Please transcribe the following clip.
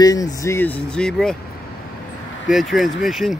VIN Z as in zebra. Bad transmission.